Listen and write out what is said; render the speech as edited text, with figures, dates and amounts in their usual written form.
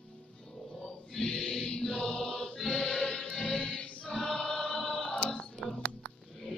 O fin dos verdes castros.